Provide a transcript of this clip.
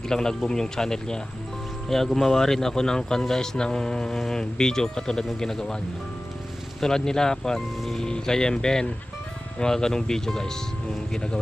Biglang nag-boom yung channel niya. Kaya gumawa rin ako ng kan guys ng video katulad ng ginagawa niya. Tulad nila kan ni Gayem Ben, mga ganong video guys yung ginagawa.